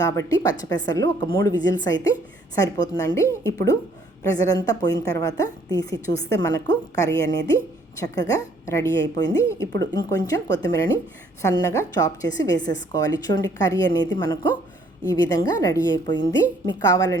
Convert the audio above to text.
కాబట్టి పచ్చపెసర్లు ఒక 3 విజిల్స్ అయితే సరిపోతుందండి. ఇప్పుడు ప్రెషర్ అంతా పోయిన తర్వాత తీసి చూస్తే మనకు కర్రీ అనేది చక్కగా రెడీ అయిపోయింది. ఇప్పుడు ఇంకొంచెం కొత్తిమీరని సన్నగా చాప్ చేసి వేసేసుకోవాలి. చూడండి, కర్రీ అనేది మనకు ఈ విధంగా రెడీ అయిపోయింది. మీకు కావాలంటే